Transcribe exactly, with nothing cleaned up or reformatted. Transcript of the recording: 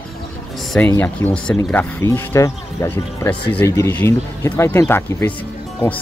Sem aqui um cinegrafista, e a gente precisa ir dirigindo. A gente vai tentar aqui ver se consegue.